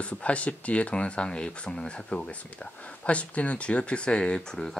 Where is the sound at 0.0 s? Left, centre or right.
Left.